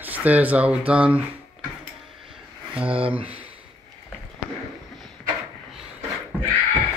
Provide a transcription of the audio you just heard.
Stairs are all done.